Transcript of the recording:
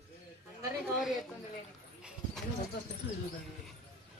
అందరినీ కవర్ చేస్తుంది.